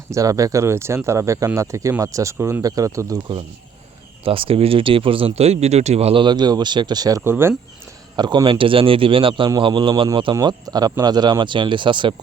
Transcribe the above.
যারা বেকার রয়েছেন তারা বেকার না থেকে মাছ চাষ করুন, বেকারত্ব দূর করুন। তো আজকে ভিডিওটি এই পর্যন্তই। ভিডিওটি ভালো লাগলে অবশ্যই একটা শেয়ার করবেন আর কমেন্টে জানিয়ে দিবেন আপনার মহামূল্যবান মতামত। আর আপনারা যারা আমার চ্যানেলটি সাবস্ক্রাইব